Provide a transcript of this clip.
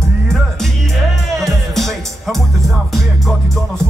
Hier, dat is een feit. Je moet er zelf weer, kan die dan als.